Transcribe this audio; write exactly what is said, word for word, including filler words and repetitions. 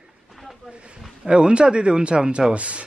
ए हुन्छ दिदी, हुन्छ हुन्छ, होस्।